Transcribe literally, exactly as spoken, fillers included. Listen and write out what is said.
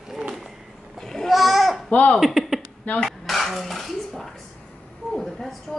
Whoa. Now macaroni and cheese box. Ooh, the best choice.